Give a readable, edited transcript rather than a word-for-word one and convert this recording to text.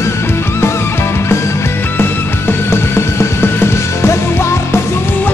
Keluar berjuang.